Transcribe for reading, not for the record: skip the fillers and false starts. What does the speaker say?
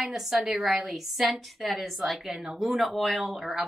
The Sunday Riley scent that is like in the Luna oil or